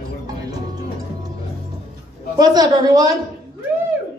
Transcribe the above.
What's up, everyone?